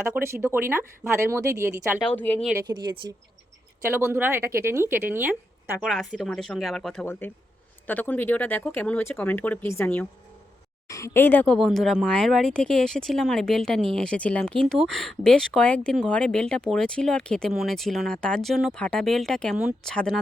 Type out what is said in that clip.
আলাদা করে সিদ্ধ করি না, ভাতের মধ্যেই দিয়ে দিই। চালটাও ধুয়ে নিয়ে রেখে দিয়েছি। চলো বন্ধুরা, এটা কেটে নিই, কেটে নিয়ে তারপর আসছি তোমাদের সঙ্গে আবার কথা বলতে। ততক্ষণ ভিডিওটা দেখো, কেমন হয়েছে কমেন্ট করে প্লিজ জানিও। এই দেখো বন্ধুরা, মায়ের বাড়ি থেকে এসেছিলাম আর বেলটা নিয়ে এসেছিলাম, কিন্তু বেশ কয়েকদিন ঘরে বেলটা পড়েছিল আর খেতে মনে ছিল না, তার জন্য ফাটা বেলটা কেমন ছাদনা।